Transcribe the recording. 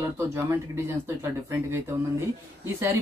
Colour తో geometric designs తో ఇట్లా డిఫరెంట్ గా అయితే ఉందండి. ఈ శారీ.